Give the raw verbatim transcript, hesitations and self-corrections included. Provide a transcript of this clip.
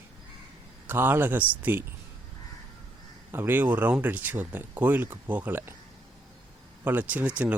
காளஹஸ்தி அப்படியே ஒரு ரவுண்ட் அடித்து வந்தேன். கோயிலுக்கு போகலை. பல சின்ன சின்ன.